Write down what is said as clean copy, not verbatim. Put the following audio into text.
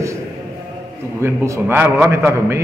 Do governo Bolsonaro, lamentavelmente.